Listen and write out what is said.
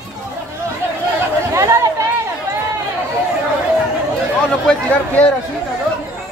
Ya no le pegues, pues. No, no puede tirar piedras así, cabrón.